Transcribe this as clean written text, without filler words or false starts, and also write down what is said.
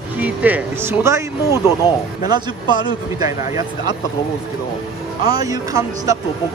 引いて初代モードの 70% ループみたいなやつがあったと思うんですけど、ああいう感じだと僕。